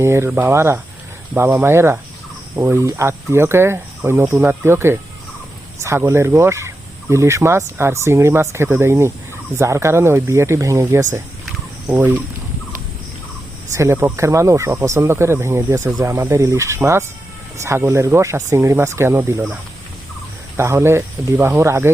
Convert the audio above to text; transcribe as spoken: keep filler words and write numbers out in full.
মেয়ের বাবারা, বাবা মায়েরা ওই আত্মীয়কে, ওই নতুন আত্মীয়কে ছাগলের গোশ, ইলিশ মাছ আর চিংড়ি মাছ খেতে দেয়নি, যার কারণে ওই বিয়েটি ভেঙে গিয়েছে। ওই ছেলে পক্ষের মানুষ অপছন্দ করে ভেঙে দিয়েছে যে আমাদের ইলিশ মাছ, ছাগলের গোশ আর চিংড়ি মাছ কেন দিল না। তাহলে বিবাহর আগে।